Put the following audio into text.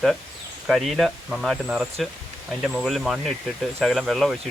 കരിയില നന്നായിട്ട് നിറച്ച് അതിന്റെ മുകളിൽ മണ്ണിട്ടിട്ട് ശകലം വെള്ളം ഒഴിച്ചിട്ട്.